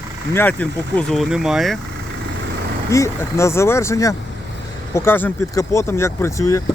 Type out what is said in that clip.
М'ятін по кузову немає. І на завершення покажемо під капотом, як працює.